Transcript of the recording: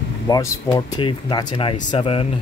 March 14th, 1997.